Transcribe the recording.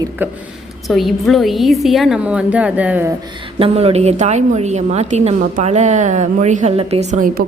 இருக்குது. ஸோ இவ்வளோ ஈஸியாக நம்ம வந்து அதை நம்மளுடைய தாய்மொழியை மாற்றி நம்ம பல மொழிகளில் பேசுகிறோம். இப்போ.